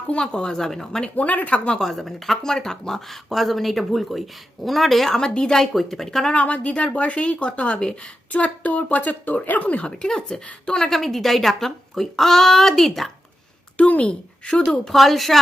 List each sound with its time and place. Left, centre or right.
0.1 s a woman's voice: left
1.1 s speech: left
1.8 s a woman's voice: centre
5.7 s a woman's voice: centre
6.3 s speech: left
8.3 s speech: left
9.8 s a woman's voice: left
10.9 s speech: centre
13.7 s speech: left
14.8 s speech: centre